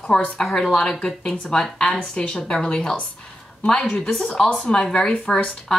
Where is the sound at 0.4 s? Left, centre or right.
Centre.